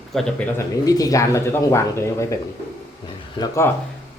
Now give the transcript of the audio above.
ก็จะเป็นลักษณะนี้วิธีการเราจะต้องวางตัวนี้ไว้แบบนี้นะแล้วก็